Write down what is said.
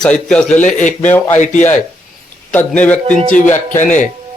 साहित्य असलेले एकमेव ITI, तज्ज्ञ व्यक्तींची व्याख्याने.